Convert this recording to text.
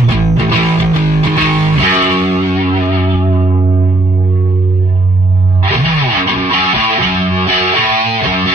(no speech)